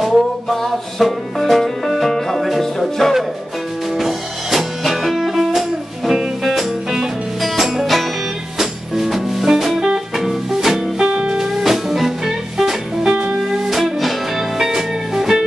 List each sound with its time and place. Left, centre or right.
0.6 s music: centre
11.1 s music: right
11.3 s music: centre
13.1 s music: right
13.9 s music: centre